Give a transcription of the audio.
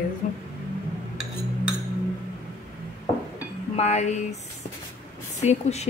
Mesmo. Mais 5